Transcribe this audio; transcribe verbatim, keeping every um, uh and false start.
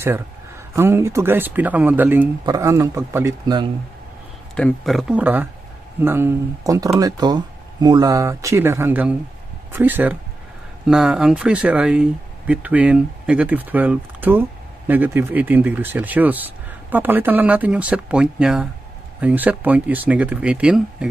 Ang ito guys, pinakamadaling paraan ng pagpalit ng temperatura ng control nito mula chiller hanggang freezer, na ang freezer ay between negative twelve to negative eighteen degrees Celsius. Papalitan lang natin yung set point niya. Na yung set point is negative eighteen,